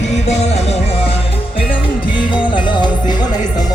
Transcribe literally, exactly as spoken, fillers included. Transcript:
พี่บ่ละน้องไปน้ำพี่บ่ละน้องสิว่าในสม